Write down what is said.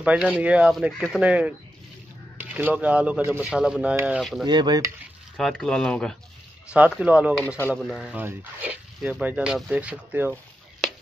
भाईजान, ये आपने कितने किलो के आलू का जो मसाला बनाया है आपने? ये भाई 7 किलो आलू का। 7 किलो आलू का मसाला बनाया है। हाँ जी। ये भाईजान आप देख सकते हो।